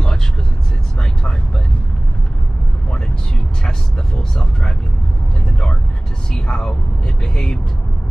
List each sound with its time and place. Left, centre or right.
6.3 s vehicle: centre